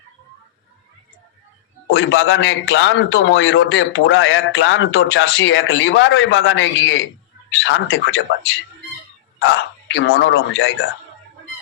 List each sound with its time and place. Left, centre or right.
1.9 s a man's voice: left
9.9 s a man's voice: left